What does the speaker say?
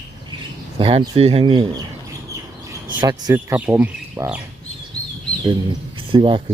สถานที่แห่งนี้ ศักดิ์สิทธิ์ครับผม เป็นที่ว่า